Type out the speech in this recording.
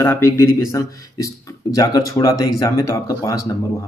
आप एक डेरिवेशन जाकर छोड़ आते हैं एग्जाम में तो आपका 5 नंबर वहाँ।